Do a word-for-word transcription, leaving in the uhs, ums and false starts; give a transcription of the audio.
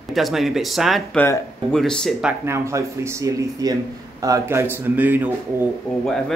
It does make me a bit sad, but we'll just sit back now and hopefully see Alephium uh, go to the moon or, or, or whatever.